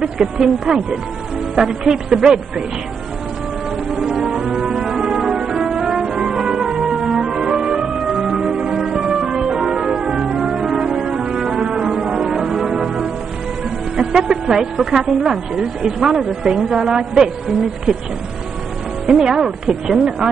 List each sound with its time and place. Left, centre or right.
0.0 s a woman's voice: centre
4.0 s music: centre
13.9 s a woman's voice: centre
19.0 s a woman's voice: centre